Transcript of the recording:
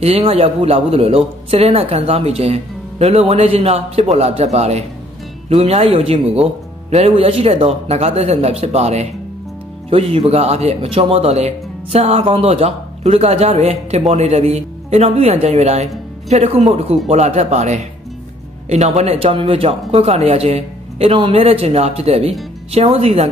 အရင်ကရောက်ဘူးလာဘူးတလို့လို့စရဲနဲ့ခံစားမိခြင်းလွယ်လွယ်ဝမ်းနေခြင်းများဖြစ်ပေါ်လာတတ်ပါတယ်။လူအများ၏ယုံကြည်မှုကိုလွယ်ကူရရှိတတ်သောနဂါးသက်ဆက်များဖြစ်ပါတယ်။ရုပ်ကြည်ပကအဖြစ်မချောမောတော့လဲစံအားကောင်းသောကြောင့်လူတကာကြားတွင်ထင်ပေါ်နေတတ်ပြီးအိမ်တော်ပြုရန်ကြံရွယ်တိုင်းဖျက်တစ်ခုမဟုတ်တစ်ခုပေါ်လာတတ်ပါတယ်။အိမ်တော်ဘက်နဲ့အကြောင်းမျိုးမျိုးကြောင့်ခွက်ခနေရခြင်းအိမ်တော်မမြဲတဲ့ခြင်းများဖြစ်တဲ့ပြီးရှန်အောင်စီစံ။